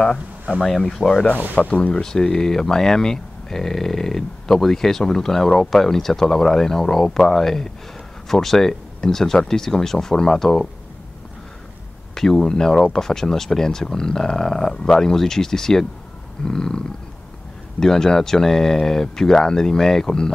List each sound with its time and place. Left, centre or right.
0.7 s speech: centre
12.2 s speech: centre